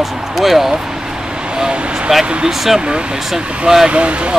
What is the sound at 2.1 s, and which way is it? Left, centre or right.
Speech, centre.